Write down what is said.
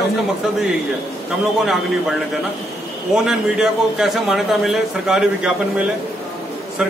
उसका मकसद ही यही है कि हम लोगों ने आगे नहीं बढ़ने देना। ऑनलाइन मीडिया को कैसे मान्यता मिले, सरकारी विज्ञापन मिले।